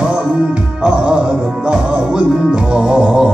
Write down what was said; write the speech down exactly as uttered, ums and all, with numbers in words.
아름다운.